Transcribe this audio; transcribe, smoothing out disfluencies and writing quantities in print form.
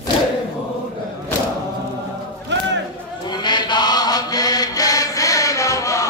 खून नाहक कैसे रवा।